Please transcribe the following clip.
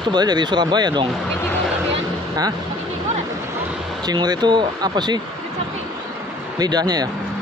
Itu berarti dari Surabaya dong. Hah? Cingur itu apa sih? Lidahnya ya?